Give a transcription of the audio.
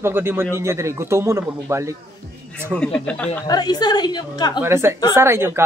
Pagod mo ninyo dire, gutom mo na pud mobalik. So, Para isa ra inyong kaon. Para sa isa ra inyong.